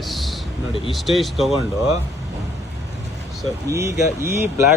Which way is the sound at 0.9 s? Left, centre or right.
Centre.